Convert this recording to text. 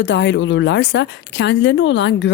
Dahil olurlarsa kendilerine olan güven.